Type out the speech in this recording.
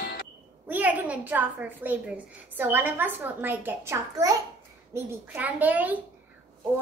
We are gonna draw for flavors. So one of us might get chocolate, maybe cranberry,